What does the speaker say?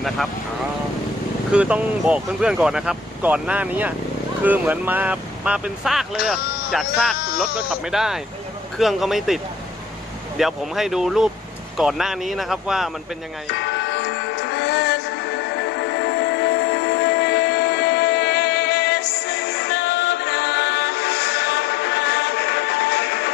นะครับ คือต้องบอกเพื่อนๆก่อนนะครับ ก่อนหน้านี้คือเหมือนมาเป็นซากเลยอะจากซากรถก็ขับไม่ได้ เครื่องก็ไม่ติด เดี๋ยวผมให้ดูรูปก่อนหน้านี้นะครับว่ามันเป็นยังไง